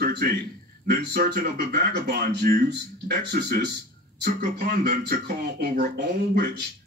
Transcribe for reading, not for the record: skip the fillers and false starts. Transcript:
13. Then certain of the vagabond Jews, exorcists, took upon them to call over all which